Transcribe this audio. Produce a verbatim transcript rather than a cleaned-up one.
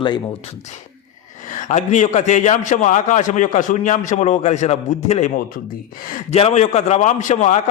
లయమవుతుంది. అగ్ని యొక్క తేజాంశము ఆకాశము యొక్క శూన్యాంశములో కలిసిన బుద్ధి లయమవుతుంది. జలము యొక్క ద్రవాంశము ఆకా.